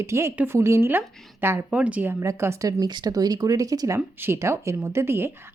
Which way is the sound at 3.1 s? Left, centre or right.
Right.